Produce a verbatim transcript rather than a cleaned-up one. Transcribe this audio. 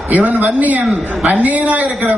இவன் வன்னியன், வன்னியனா இருக்கிற.